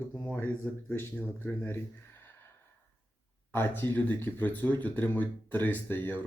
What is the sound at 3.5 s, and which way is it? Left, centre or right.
Speech, left.